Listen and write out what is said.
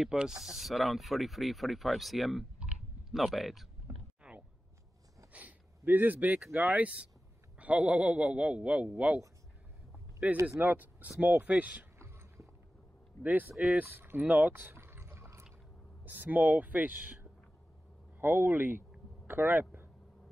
Keepers around 33, 35 cm, not bad. This is big, guys. Whoa, whoa, whoa, whoa, whoa, whoa, whoa. This is not small fish. This is not small fish. Holy crap.